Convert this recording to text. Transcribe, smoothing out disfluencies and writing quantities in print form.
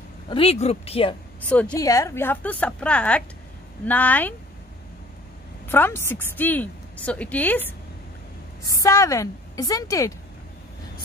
Regrouped here. So here we have to subtract 9 from 60. So it is 7, isn't it?